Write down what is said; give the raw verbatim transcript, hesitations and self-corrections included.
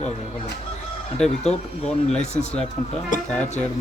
అవి ఇవ్వలేము. అంటే without government licence లేకుండా తయారు చేయడం.